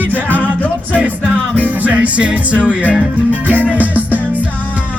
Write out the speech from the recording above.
Widzę, a dobrze znam, że się czuję, kiedy jestem sam.